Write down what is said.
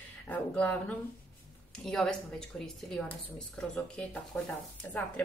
Uglavnom, i ove smo već koristili i one su mi skroz ok, tako da zatreba.